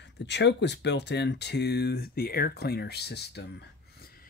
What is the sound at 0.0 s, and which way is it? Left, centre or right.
Speech, left.